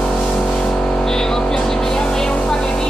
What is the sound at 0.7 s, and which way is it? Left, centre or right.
Vehicle, left.